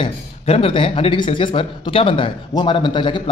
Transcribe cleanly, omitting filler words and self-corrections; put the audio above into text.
गर्म करते हैं 100 डिग्री सेल्सियस पर, तो क्या बनता है, वो हमारा बनता है जाके।